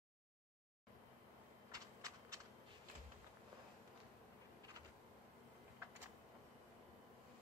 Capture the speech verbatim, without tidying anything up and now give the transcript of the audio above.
(no speech)